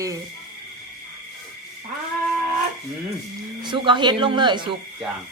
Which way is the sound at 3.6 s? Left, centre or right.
Centre.